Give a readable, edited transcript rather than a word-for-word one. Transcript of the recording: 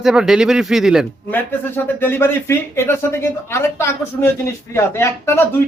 আপনার delivery free দিলেন। ম্যাট্রেসের সাথে ডেলিভারি ফ্রি। এটার সাথে কিন্তু আরেকটা আকর্ষণীয় জিনিস ফ্রি আছে, একটা না দুইটা।